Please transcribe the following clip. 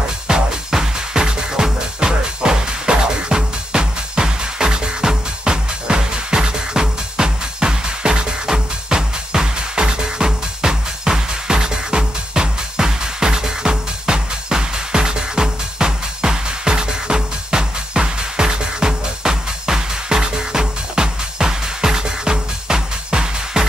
(no speech)